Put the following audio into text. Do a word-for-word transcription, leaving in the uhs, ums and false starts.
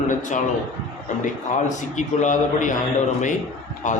நினைச்சாலும் நம்முடைய கால் சிக்கிக்கொள்ளாதபடி ஆண்டவர் நம்மை.